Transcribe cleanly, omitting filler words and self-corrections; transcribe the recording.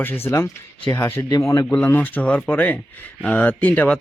বসেছিলাম, সেই হাঁসের ডিম অনেকগুলো নষ্ট হওয়ার পরে তিনটা বাচ্চা।